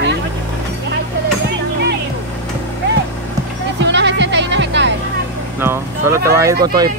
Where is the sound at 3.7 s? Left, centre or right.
Right.